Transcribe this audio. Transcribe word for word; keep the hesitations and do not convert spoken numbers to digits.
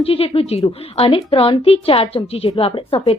ચમચી જેટલું જીરું અને ત્રણથી ચાર ચમચી જેટલું આપણે સફેદ.